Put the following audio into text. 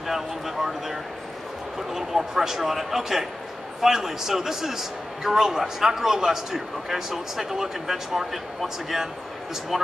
Down a little bit harder there, putting a little more pressure on it. Okay, finally, so this is Gorilla Glass, not Gorilla Glass 2, okay? So let's take a look and benchmark it once again. This wonderful